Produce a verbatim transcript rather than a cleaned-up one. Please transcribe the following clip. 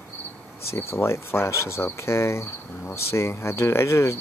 See if the light flash is okay. And we'll see. I did I did.